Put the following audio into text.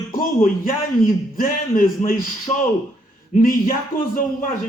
Якого я ніде не знайшов ніякого зауваження.